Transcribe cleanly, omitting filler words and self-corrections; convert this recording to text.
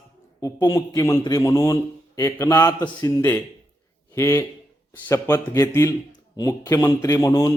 उपमुख्यमंत्री म्हणून एकनाथ शिंदे हे शपथ घेतील. मुख्यमंत्री म्हणून.